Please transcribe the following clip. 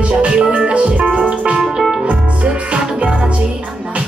데자뷰인가 싶어. 습성은 변하지 않아.